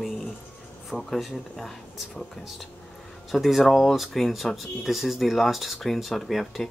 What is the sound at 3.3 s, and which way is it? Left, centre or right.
Speech, centre.